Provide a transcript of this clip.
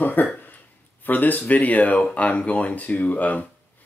For this video, I'm going to